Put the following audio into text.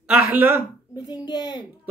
أحلى بتنجان.